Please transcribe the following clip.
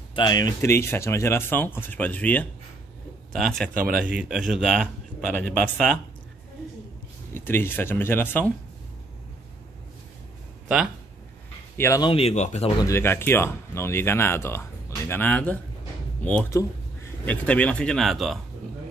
Tá, i3 de sétima geração, como vocês podem ver. Tá? Se a câmera ajudar, parar de embaçar. i3 de sétima geração. Tá? E ela não liga, ó. Apertar o botão de ligar aqui, ó. Não liga nada, ó. Não liga nada. Morto. E aqui também não acende nada, ó.